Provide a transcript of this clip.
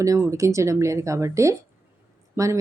ఉడికించడం లేదు కాబట్టి మనం.